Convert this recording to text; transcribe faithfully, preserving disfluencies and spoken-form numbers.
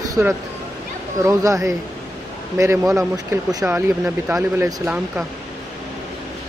खूबसूरत रोज़ा है मेरे मौला मुश्किल कुशा अली इब्न अबी तालिब अलैहिस्सलाम का।